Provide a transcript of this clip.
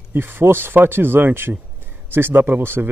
E fosfatizante. Não sei se dá para você ver.